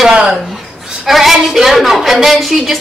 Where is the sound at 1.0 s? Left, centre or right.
Centre.